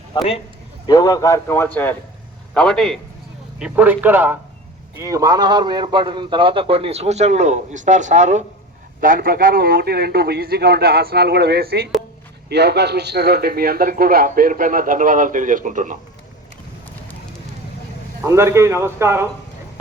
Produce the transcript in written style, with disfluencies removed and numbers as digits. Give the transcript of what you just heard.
అని యోగా కార్యక్రమాలు చేయాలి. కాబట్టి ఇప్పుడు ఇక్కడ ఈ మానవహారం ఏర్పడిన తర్వాత కొన్ని సూచనలు ఇస్తారు సారు. దాని ప్రకారం 1-2 ఈజీగా ఉండే ఆసనాలు కూడా వేసి ఈ అవకాశం ఇచ్చినటువంటి మీ అందరికి కూడా పేరు పైన ధన్యవాదాలు తెలియజేసుకుంటున్నాం. అందరికీ నమస్కారం.